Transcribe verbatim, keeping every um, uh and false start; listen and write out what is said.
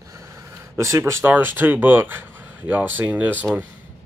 The Superstars two book. Y'all seen this one?